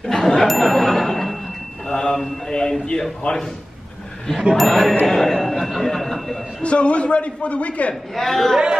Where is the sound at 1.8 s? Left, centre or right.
Centre.